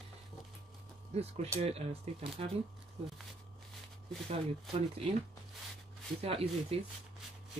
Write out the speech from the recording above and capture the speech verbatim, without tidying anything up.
This crochet uh, stitch I'm having. So this is how you turn it in. You see how easy it is.